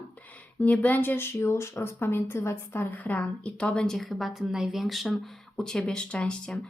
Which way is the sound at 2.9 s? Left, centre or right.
Left.